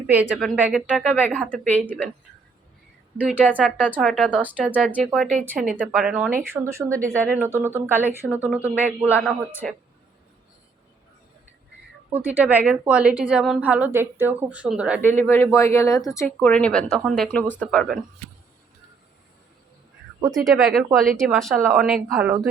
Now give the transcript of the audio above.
পেয়ে যাবেন। ব্যাগের টাকা ব্যাগ হাতে পেয়ে দিবেন। 2টা, 4টা, 6টা, 10টা, যার যে কয়টা ইচ্ছা নিতে পারেন। অনেক সুন্দর সুন্দর ডিজাইনের নতুন নতুন কালেকশন, নতুন নতুন ব্যাগগুলো আনা হচ্ছে। প্রতিটা ব্যাগের কোয়ালিটি যেমন ভালো, দেখতেও খুব সুন্দর। আর ডেলিভারি বয় গেলে তো চেক করে নেবেন, তখন দেখলে বুঝতে পারবেন। প্রতিটা ব্যাগের কোয়ালিটি মাশাআল্লাহ অনেক ভালো।